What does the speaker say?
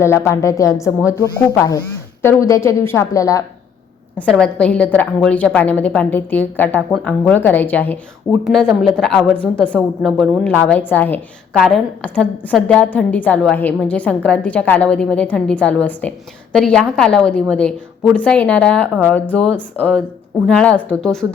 आपल्याला पांढऱ्या तिळांचं महत्त्व खूप आहे. तर उद्याच्या दिवशी आपल्याला सर्वात पहिलं तर आंघोळीच्या पाण्यामध्ये पांढरे तीळ टाकून आंघोळ करायची आहे. उटणं जमलं तर आवर्जून तसं उटणं बनवून लावायचं आहे, कारण आता सध्या थंडी चालू आहे, म्हणजे संक्रांतीच्या कालावधीमध्ये थंडी चालू असते. तर या कालावधीमध्ये पुढचा येणारा जो उन्हाळा असतो तो सुद्धा.